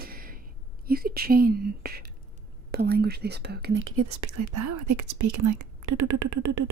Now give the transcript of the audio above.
You could change the language they spoke, and they could either speak like that or they could speak in like.